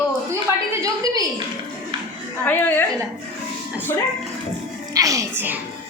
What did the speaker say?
ও, তুই পার্টিতে যোগ দিবি? আয়, আয়, আয়। চলে আয়। এই যে।